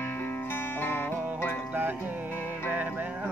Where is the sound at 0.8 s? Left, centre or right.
Left.